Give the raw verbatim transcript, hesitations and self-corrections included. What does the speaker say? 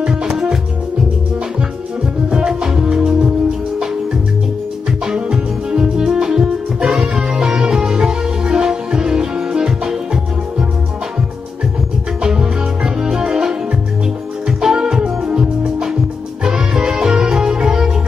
(no speech)